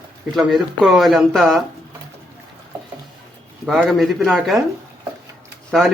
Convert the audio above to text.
ఇట్లా మెదుపుకోవాలి అంతా బాగా మెదిపినాక.